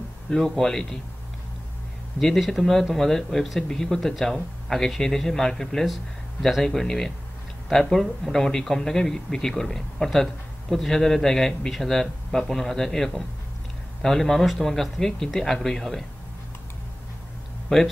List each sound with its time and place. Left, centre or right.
0.3 s a man's voice: centre
2.1 s a man's voice: centre
17.7 s a man's voice: centre